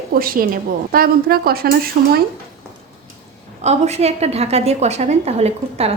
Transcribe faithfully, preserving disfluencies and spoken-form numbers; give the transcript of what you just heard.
কষিয়ে নেব। তাই বন্ধুরা, কষানোর সময় অবশ্যই একটা ঢাকা দিয়ে কষাবেন, তাহলে খুব তাড়াতাড়ি।